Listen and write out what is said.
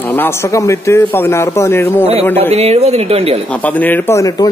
Master complete 16 17 model വണ്ടി. 17 18 വണ്ടികൾ. 17 18.